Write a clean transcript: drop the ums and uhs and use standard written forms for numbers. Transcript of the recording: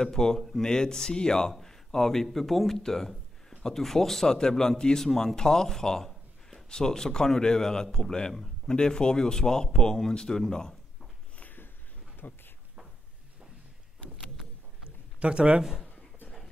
På nedsida av vippepunktet, at du fortsatt er blant de som man tar fra, så kan jo det være et problem. Men det får vi jo svar på om en stund, da. Takk. Takk til deg.